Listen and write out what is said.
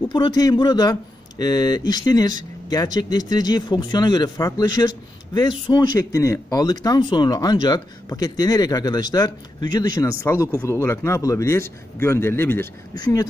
Bu protein burada işlenir, gerçekleştireceği fonksiyona göre farklılaşır ve son şeklini aldıktan sonra ancak paketlenerek arkadaşlar hücre dışına salgı kofulu olarak ne yapılabilir? Gönderilebilir. Düşünce.